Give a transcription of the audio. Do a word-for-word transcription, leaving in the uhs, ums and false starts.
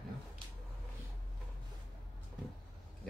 နော်။